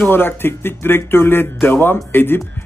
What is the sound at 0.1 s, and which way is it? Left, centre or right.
Speech, left.